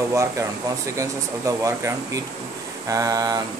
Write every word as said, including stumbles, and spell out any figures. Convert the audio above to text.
Workaround, consequences of the workaround, it um,